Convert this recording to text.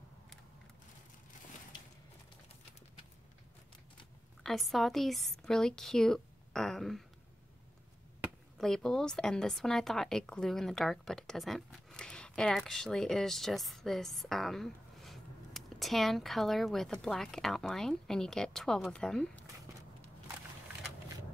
I saw these really cute labels, and this one I thought it glue in the dark, but it doesn't. It actually is just this tan color with a black outline, and you get 12 of them.